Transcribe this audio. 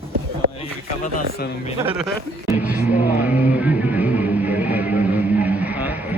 Kamerayı bir kapat aslanım benim. Ha?